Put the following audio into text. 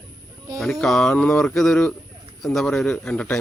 കളി കാണുന്നവർക്ക് ഇതൊരു എന്താ പറയുക, ഒരു.